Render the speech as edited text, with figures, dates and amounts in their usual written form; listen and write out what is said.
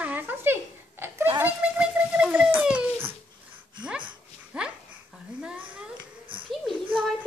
เขาสิกริ๊งกริ๊งกริ๊งกริ๊งกริ๊งกริ๊ง ฮะฮะเอาแล้วนะ พี่หมีลอย